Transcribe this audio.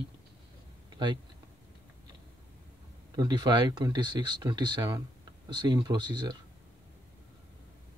Like 25, 26, 27, the same procedure.